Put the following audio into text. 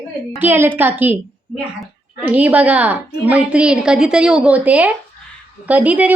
काकी आलेत काकी. ही बघा मैत्रीण, कधीतरी उगवते, कधीतरी.